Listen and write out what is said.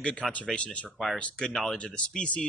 A good conservationist requires good knowledge of the species.